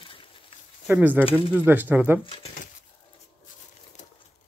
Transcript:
Temizledim, düzleştirdim.